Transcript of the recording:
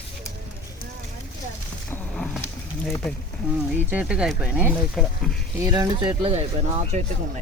అయిపోయింది. ఈ చెట్టుకి అయిపోయినాయి. ఇక్కడ. ఈ రెండు చెట్లుకి అయిపోయినాయి. ఆ చెట్టుకు ఉన్నాయి.